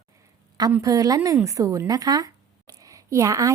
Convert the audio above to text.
อำเภอละ1ศูนย์นะคะ อย่าอาย